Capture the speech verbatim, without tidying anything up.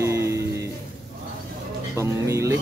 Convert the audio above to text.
Pemilik.